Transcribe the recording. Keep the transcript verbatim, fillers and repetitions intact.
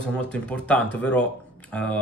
Molto importante, ovvero uh,